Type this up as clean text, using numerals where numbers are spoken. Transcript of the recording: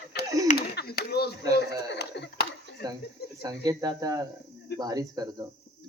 संकेत दादा भारीच करतो.